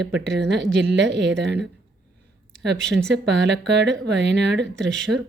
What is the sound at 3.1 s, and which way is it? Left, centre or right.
A woman's voice, right.